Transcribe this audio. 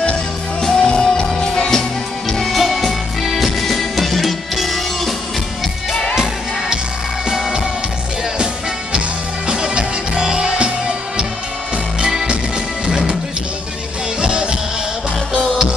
Pero tú.